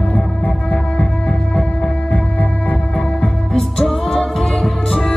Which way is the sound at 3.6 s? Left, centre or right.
Centre.